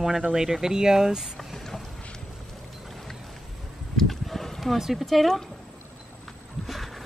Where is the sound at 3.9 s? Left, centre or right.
Centre.